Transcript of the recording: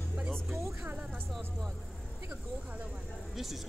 But it's gold color, Pastor Osborne. Take a gold color one. This is